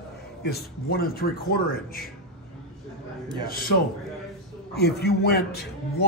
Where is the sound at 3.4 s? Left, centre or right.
Left.